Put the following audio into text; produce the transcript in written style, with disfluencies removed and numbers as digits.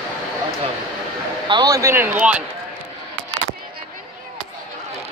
I've only been in one.